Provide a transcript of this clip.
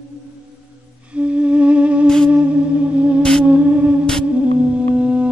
(no speech)